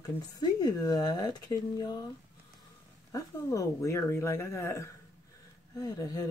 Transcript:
Can see that, can y'all? I feel a little weary. Like I had a headache.